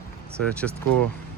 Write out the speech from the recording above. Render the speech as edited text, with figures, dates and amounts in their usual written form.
Це частково.